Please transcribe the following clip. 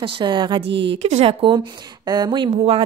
كيفاش غادي كيف جاكم. المهم هو.